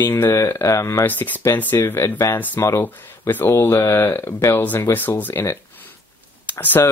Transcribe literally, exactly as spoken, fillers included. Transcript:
Being the um, most expensive advanced model with all the bells and whistles in it. So.